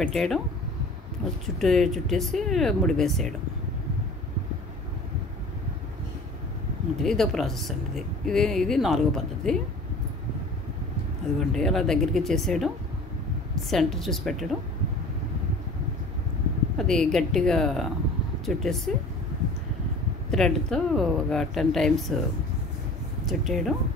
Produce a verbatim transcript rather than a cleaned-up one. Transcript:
పెట్టేయడం, చుట్టూ చుట్టేసి ముడి వేసేయడం. ఇదో ప్రాసెస్ అండి. ఇది ఇది ఇది నాలుగో పద్ధతి. అదిగోండి, అలా దగ్గరికి చేసేయడం, సెంటర్ చూసి పెట్టడం, అది గట్టిగా చుట్టేసి థ్రెడ్తో ఒక టెన్ టైమ్స్ చుట్టేయడం.